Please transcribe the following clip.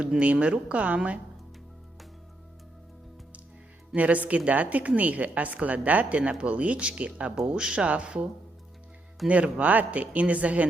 Брудними руками. Не розкидати книги, а складати на полички або у шафу. Не рвати і не загинати.